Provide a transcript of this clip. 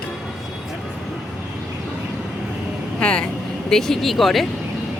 হ্যাঁ, দেখি কি করে।